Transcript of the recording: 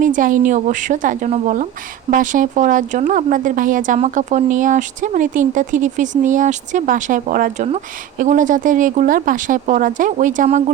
যাইনি অবশ্য, তার জন্য বললাম বাসায় পরার জন্য আপনাদের ভাইয়া জামা কাপড় নিয়ে আসছে, মানে 3টা থ্রি পিস নিয়ে আসছে বাসায় পরার জন্য। এগুলো যাতে রেগুলার বাসায় পরা যায় ওই জামাগুলো।